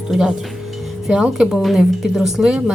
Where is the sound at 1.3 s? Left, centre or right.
Centre.